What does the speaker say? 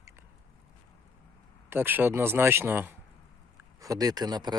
Так що однозначно ходити на природу.